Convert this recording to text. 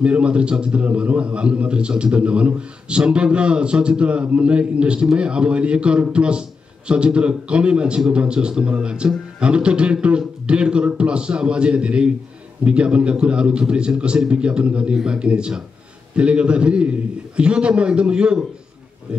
मेरो मात्रै चलचित्र नभनौँ, हाम्रो मात्रै चलचित्र नभनौँ, समग्र चलचित्र नै इन्डस्ट्रीमै अब अहिले 1 करोड प्लस चलचित्र कमै मान्छेको बन्छ जस्तो मलाई लाग्छ। हाम्रो त 1.5 करोड प्लस छ। अब अझै धेरै विज्ञापनका कुराहरू थुप्रै छन्, कसरी विज्ञापन गर्ने बाँकी नै छ। त्यसले गर्दाखेरि यो त म एकदम यो।